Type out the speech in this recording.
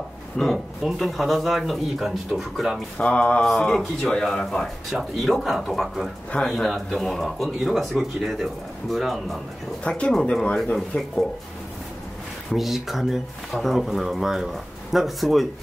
の本当に肌触りのいい感じと膨らみ、すげえ生地は柔らかいし、あと色かな、とかく、いいなって思うのはこの色がすごい綺麗だよね。ブラウンなんだけど。丈もでもあれでも結構短めなのかな、前は。なんかすごい。